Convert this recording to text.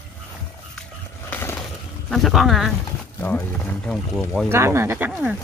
Năm sáu con à. Rồi năm sáu con cua bỏ vô cá nè, cá trắng nè.